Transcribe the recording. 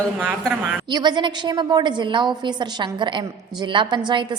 മാത്രമാണ്. യുവജനക്ഷേമ ബോർഡ് ജില്ലാ officer Shankar M, ജില്ലാ പഞ്ചായത്ത്.